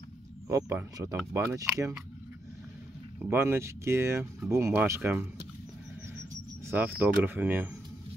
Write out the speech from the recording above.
Опа, что там в баночке? В баночке бумажка с автографами.